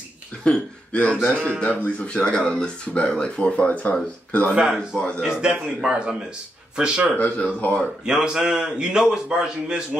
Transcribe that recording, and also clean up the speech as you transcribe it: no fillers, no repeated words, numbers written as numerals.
Yeah, that shit definitely some shit I gotta listen to back like 4 or 5 times. Cause I know there's bars that it's definitely bars I miss. For sure. That shit was hard. You know what I'm saying? You know it's bars you miss.